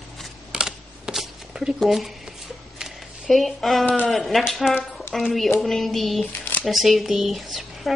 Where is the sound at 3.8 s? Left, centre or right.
Left.